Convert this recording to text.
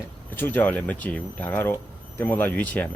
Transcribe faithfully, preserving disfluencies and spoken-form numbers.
တချို့ကျတော့လည်းမကြေဘူး။ဒါကတော့သင်္ဘောသားရွေးချယ်ရမယ်။